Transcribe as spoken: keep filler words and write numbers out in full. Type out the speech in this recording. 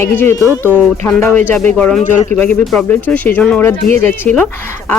Maggi যেহেতু তো ঠান্ডা হয়ে যাবে, গরম জল কিবা কিবি প্রবলেম ছিল, সেই জন্য ওরা দিয়ে যাচ্ছিল।